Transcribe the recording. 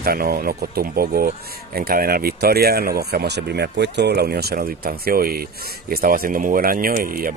Nos costó un poco encadenar victorias, nos cogemos ese primer puesto, la Unión se nos distanció y estaba haciendo muy buen año y a